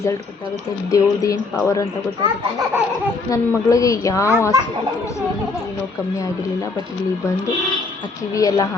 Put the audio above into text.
Result ಗೊತ್ತಾಗುತ್ತೆ, ದೇವ್ರದ್ದು ಏನು ಪವರ್ ಅಂತ ಗೊತ್ತಾಗುತ್ತೆ. ನನ್ನ ಮಗಳಿಗೆ ಯಾವ ಹಾಸ್ಪಿಟ್ಲ್ ತೋರಿಸಿದ್ರು ಕಿವಿ ನೋವು ಕಮ್ಮಿ ಆಗಿರಲಿಲ್ಲ. ಬಟ್ ಇಲ್ಲಿ ಬಂದು ಆ ಕಿವಿ ಎಲ್ಲ.